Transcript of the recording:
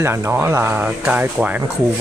Là nó là cai quản khu.